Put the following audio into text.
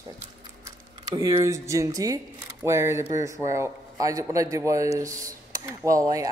So here's Jinty, where the British Royal. What I did was, well, I